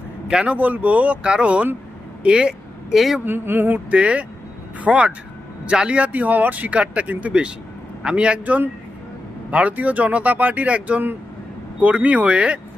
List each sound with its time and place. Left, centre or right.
0.3 s speech: centre
3.2 s speech: right